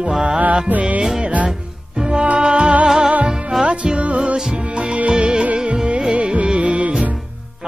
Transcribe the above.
我回来，我就是。